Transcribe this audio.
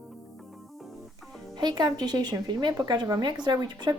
Hejka, w dzisiejszym filmie pokażę Wam, jak zrobić przepis.